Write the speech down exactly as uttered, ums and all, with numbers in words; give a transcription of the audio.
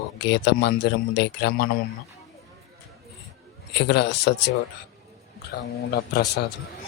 గీతా మందిరం దగ్గర మనం ఉన్నాం. ఇక్కడ సచివాలయ గ్రామంలో ప్రసాదం.